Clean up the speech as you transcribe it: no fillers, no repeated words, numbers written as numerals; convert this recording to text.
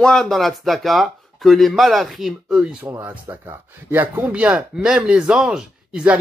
Moins dans la tzedaka que les malachim, eux, ils sont dans la tzedaka. Et à combien même les anges, ils arrivent.